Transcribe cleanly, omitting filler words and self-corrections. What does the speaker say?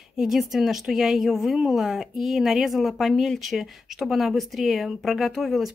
Единственное, что я ее вымыла и нарезала помельче, чтобы она быстрее проготовилась.